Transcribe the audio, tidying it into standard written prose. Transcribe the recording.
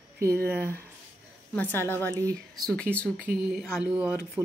फिर मसाला वाली सूखी सूखी आलू और फूल।